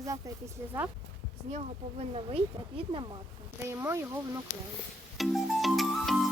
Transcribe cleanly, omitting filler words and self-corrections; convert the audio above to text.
Завтра, післязавтра з нього повинна вийти плідна матка. Даємо його в нуклеус.